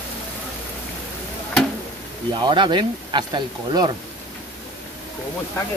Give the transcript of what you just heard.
Y ahora ven hasta el color. Cómo está.